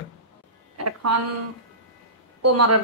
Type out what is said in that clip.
এখন কোমরের।